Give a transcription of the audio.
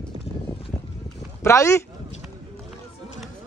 Pra ir?